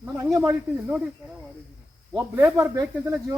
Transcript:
ನಾನು ಹಂಗೆ ಮಾಡಿಟ್ಟಿದ್ದೀನಿ ನೋಡಿ. ಒಬ್ಬ ಲೇಬರ್ ಬೇಕಿಲ್ದಲೆ ಜೀವನ.